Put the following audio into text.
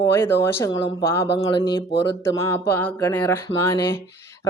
പോയ ദോഷങ്ങളും പാപങ്ങളും നീ പൊറുത്ത് മാപ്പാക്കണേ റഹ്മാനെ.